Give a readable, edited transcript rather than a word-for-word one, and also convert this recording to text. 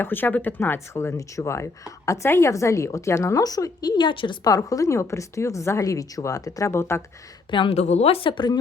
Я хоча б 15 хвилин відчуваю. А це я взагалі, от я наношу, і я через пару хвилин його перестаю взагалі відчувати. Треба отак прямо до волосся.